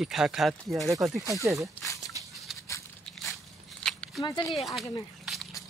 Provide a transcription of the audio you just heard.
खा खाती अरे कथी खाइ छै रे? मैं चलिए आगे में।